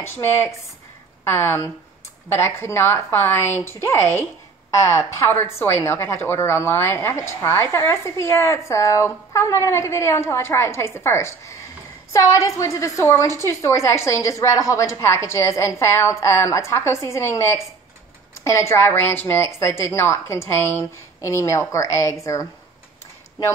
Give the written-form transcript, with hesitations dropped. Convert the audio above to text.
Mix, but I could not find today powdered soy milk. I'd have to order it online, and I haven't tried that recipe yet, so probably not gonna make a video until I try it and taste it first. So I just went to the store, went to two stores actually, and just read a whole bunch of packages and found a taco seasoning mix and a dry ranch mix that did not contain any milk or eggs or no.